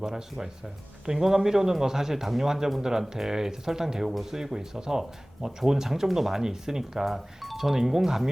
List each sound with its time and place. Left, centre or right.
0.0 s speech: centre
4.0 s speech: centre
7.0 s speech: centre